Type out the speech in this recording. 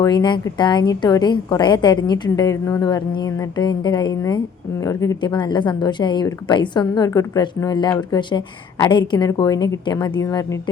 കോഴീനെ കിട്ടാഞ്ഞിട്ട് അവർ കുറേ തിരഞ്ഞിട്ടുണ്ടായിരുന്നു എന്ന് പറഞ്ഞ്. എന്നിട്ട് എന്റെ കയ്യിൽ നിന്ന് അവർക്ക് കിട്ടിയപ്പോൾ നല്ല സന്തോഷമായി. അവർക്ക് പൈസ ഒന്നും അവർക്കൊരു പ്രശ്നമില്ല. അവർക്ക് പക്ഷേ അവിടെ ഇരിക്കുന്നൊരു കോഴീനെ കിട്ടിയാൽ മതി എന്ന് പറഞ്ഞിട്ട്.